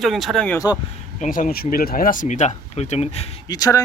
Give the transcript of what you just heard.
적인 차량이어서 영상을 준비를 다 해놨습니다. 그렇기 때문에 이 차량.